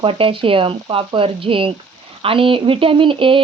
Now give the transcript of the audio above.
Potassium, copper, zinc आणि vitamin A.